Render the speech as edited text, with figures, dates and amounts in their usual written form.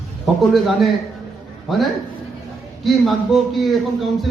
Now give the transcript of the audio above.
সকলোৱে জানে, হয়নে? কি মাগব কি এখন কাউন্সিল।